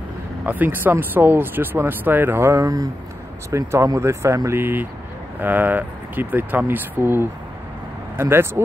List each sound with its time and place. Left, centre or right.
0.5 s speech: right